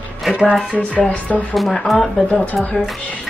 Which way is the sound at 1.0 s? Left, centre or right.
Left.